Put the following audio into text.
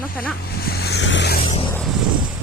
เนาะค่ะเนาะ